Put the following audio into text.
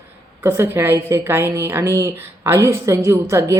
कसं खेळायचं आहे काय नाही. आणि आयुष संजीवचा गेम.